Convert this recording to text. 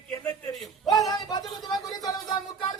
என்ன தெரியும்? ஓ சாமி, பத்து குத்துவா குறி சொல்லுங்க சாமி, முக்கால்.